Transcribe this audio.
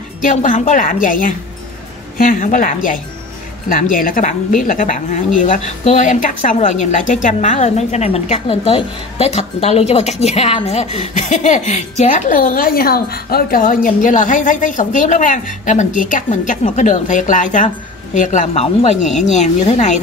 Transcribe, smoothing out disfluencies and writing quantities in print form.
Chứ không có làm vậy nha ha, không có làm vậy. Làm vậy là các bạn biết là các bạn nhiều quá. Cô ơi em cắt xong rồi nhìn lại trái chanh má ơi, mấy cái này mình cắt lên tới tới thịt người ta luôn chứ mà cắt da nữa. Chết luôn á nha không. Ôi trời ơi, nhìn vô là thấy khủng khiếp lắm ha. Là mình chỉ cắt, mình cắt một cái đường thiệt là sao, thiệt là mỏng và nhẹ nhàng như thế này.